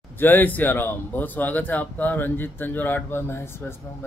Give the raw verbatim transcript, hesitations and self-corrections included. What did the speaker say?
जय सिया राम। बहुत स्वागत है आपका रंजीत तंजोर आर्ट बाय महेश वैष्णव।